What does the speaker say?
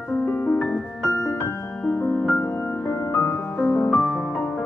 (no speech)